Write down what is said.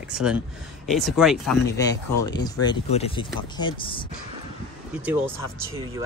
Excellent. It's a great family vehicle. It is really good if you've got kids. You do also have two